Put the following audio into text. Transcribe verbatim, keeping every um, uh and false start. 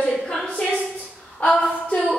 It consists of two.